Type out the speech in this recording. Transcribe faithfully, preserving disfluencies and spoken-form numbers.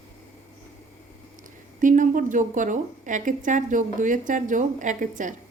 তিন নম্বর যোগ করো, একের চার যোগ দুইয়ের চার যোগ একের চার।